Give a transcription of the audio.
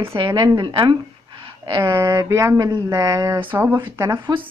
سيلان للأنف، بيعمل صعوبة في التنفس.